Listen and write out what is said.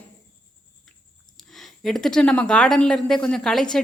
எடுத்துகிட்டு நம்ம கார்டன்லேருந்தே கொஞ்சம் களை செடி.